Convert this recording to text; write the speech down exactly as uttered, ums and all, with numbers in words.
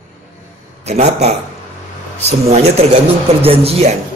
Kenapa? Semuanya tergantung perjanjian.